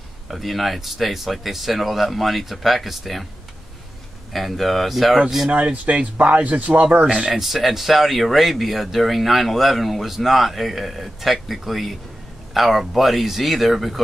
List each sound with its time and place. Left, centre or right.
0.3 s speech: centre
4.3 s speech: centre
5.5 s speech: right
7.2 s speech: centre